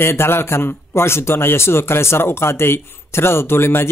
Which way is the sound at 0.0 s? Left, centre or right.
Left.